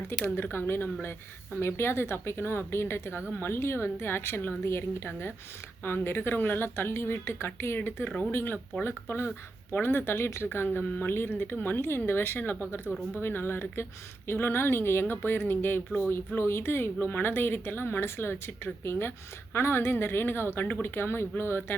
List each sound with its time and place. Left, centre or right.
0.5 s speech: left